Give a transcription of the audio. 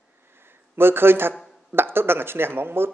មើលឃើញថាដាក់ទៅដឹងតែឈ្នះហ្មងមើល។